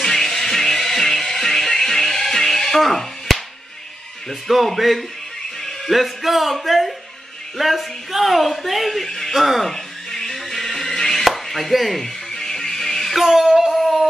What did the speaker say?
Let's go, baby. Let's go, baby. Let's go, baby. Again. Go!